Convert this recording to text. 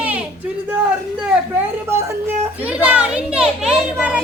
ചുരിദാറിന്റെ പേര് പറഞ്ഞ്. ചുരിദാറിന്റെ പേര്.